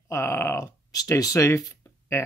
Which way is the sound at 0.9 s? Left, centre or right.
Left.